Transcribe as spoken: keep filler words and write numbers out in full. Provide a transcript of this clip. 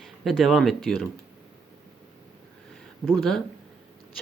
Ve devam et diyorum. Burada.